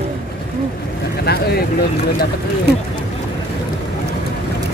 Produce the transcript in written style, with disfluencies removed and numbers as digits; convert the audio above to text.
Kena belum dapat.